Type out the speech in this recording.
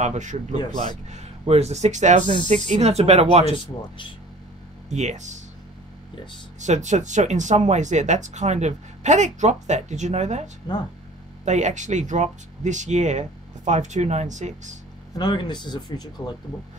Diver should look like. Whereas the 6006, even though it's a better watch, it's watch. Yes. Yes. So in some ways, there, that's kind of... Patek dropped that. Did you know that? No. They actually dropped this year the 5296. And I reckon this is a future collectible.